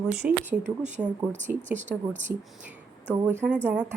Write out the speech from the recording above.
অবশ্যই সেটুকু শেয়ার করছি, চেষ্টা করছি। তো ওইখানে যারা।